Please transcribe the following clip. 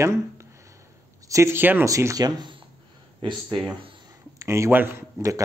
Zildjian o Zildjian, igual de